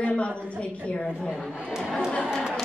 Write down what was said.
Grandma will take care of him.